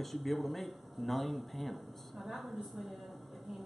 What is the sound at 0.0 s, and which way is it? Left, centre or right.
Speech, centre.